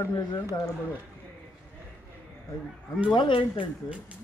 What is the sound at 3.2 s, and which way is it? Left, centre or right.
Speech, left.